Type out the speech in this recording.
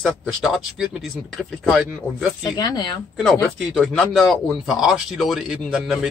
Gesagt, der Staat spielt mit diesen Begrifflichkeiten und wirft die Sehr gerne, ja. Genau, wirft die durcheinander und verarscht die Leute eben dann damit.